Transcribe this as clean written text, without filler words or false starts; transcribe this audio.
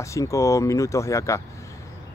5 minutos de acá.